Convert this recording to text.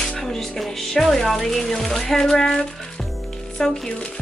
I'm just gonna show y'all. They gave me a little head wrap. So cute.